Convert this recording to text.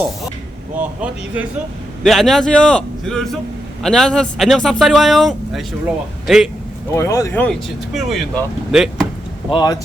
와, 형한테 인사했어? 네, 안녕하세요. 제대로 했어? 안녕하세요. 안녕 쌉싸리 와영. 아이씨, 올라와. 에이. 형한테 형이 진짜 특별히 보여준다. 네. 아.